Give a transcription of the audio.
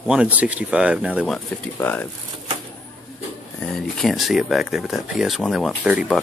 Wanted 65, now they want 55. And you can't see it back there, but that PS1, they want $30